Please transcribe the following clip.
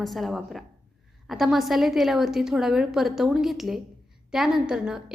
मसाला वापरा. आता मसाले तेलावरती थोडा वेळ परतवून घेतले. त्यानंतरनं.